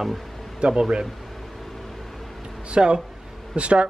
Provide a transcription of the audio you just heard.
double rib. So to start